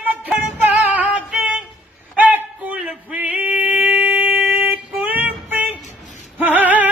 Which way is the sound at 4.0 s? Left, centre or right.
Right.